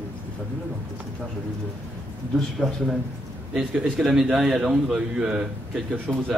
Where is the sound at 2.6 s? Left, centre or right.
Centre.